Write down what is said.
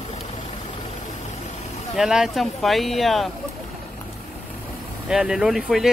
Ia la e taumafai ia le loli foi lea.